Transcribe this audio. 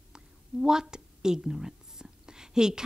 What ignorance! He